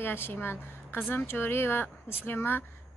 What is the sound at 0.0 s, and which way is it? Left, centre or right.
A woman's voice, left.